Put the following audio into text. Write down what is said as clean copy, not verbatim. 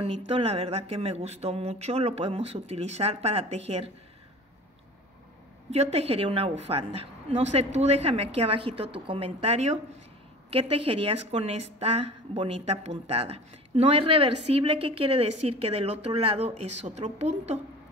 Bonito, la verdad que me gustó mucho. Lo podemos utilizar para tejer. Yo tejería una bufanda. No sé tú, déjame aquí abajito tu comentario. ¿Qué tejerías con esta bonita puntada? No es reversible, ¿qué quiere decir? Que del otro lado es otro punto.